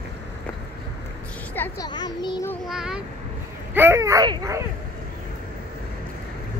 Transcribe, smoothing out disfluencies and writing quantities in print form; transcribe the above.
That's what I mean a lot.